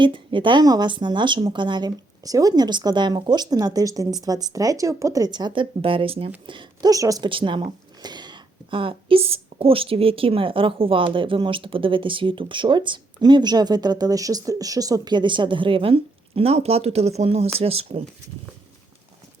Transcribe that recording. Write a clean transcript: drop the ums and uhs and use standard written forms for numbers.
Вітаємо вас на нашому каналі. Сьогодні розкладаємо кошти на тиждень з 23 по 30 березня. Тож розпочнемо. Із коштів, які ми рахували, ви можете подивитись YouTube Shorts. Ми вже витратили 650 гривень на оплату телефонного зв'язку.